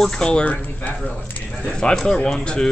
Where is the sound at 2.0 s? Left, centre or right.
Centre.